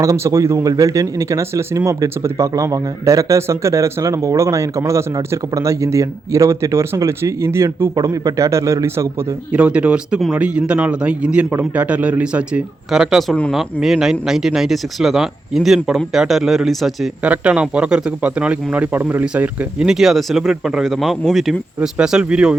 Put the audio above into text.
வணக்கம் சகோ, இது உங்கள் வேல்டென். இன்னைக்கான சில சினிமா அப்டேட்ஸை பற்றி பார்க்கலாம் வாங்க. டைரக்டர் சங்கர் டைரக்ஷனில் நம்ம உலகநாயகன் கமல்ஹாசன் நடிச்சிருக்க படம் தான் இந்தியன். 28 வருஷம் கழிச்சு இந்தியன் 2 படம் இப்போ தேட்டரில் ரிலீஸ் ஆக போகுது. 28 வருஷத்துக்கு முன்னாடி இந்த நாளில் தான் இந்தியன் படம் தேட்டரில் ரிலீஸ் ஆச்சு. கரெக்டாக சொல்லணும்னா மே 9, 1996 தான் இந்தியன் படம் தேட்டரில் ரிலீஸ் ஆச்சு. கரெக்டாக நான் பிறக்கிறதுக்கு 10 நாளைக்கு முன்னாடி படம் ரிலீஸ் ஆயிருக்கு. இன்னைக்கு அதை செலிப்ரேட் பண்ணுற விதமாக மூவி டீம் ஒரு ஸ்பெஷல் வீடியோ.